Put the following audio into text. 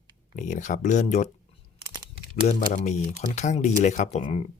นี่นะครับ เลื่อนยศ เลื่อนบารมีค่อนข้างดีเลยครับผม